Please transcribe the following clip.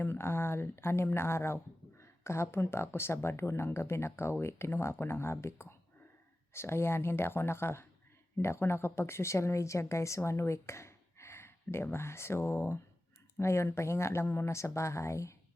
6 na araw. Kahapon pa ako Sabado ng gabi nakauwi. Kinuha ako ng hubby ko. So ayan, hindi ako nakapag social media, guys, one week. 'Di ba? So ngayon pahinga lang muna sa bahay.